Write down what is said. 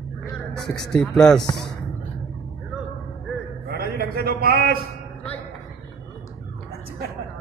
60 plus. Rana ji ढंग से दो पास।